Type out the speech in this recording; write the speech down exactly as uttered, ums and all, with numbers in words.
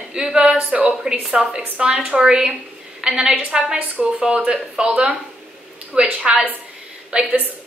Uber, so all pretty self-explanatory. And then I just have my school folder, folder, which has like this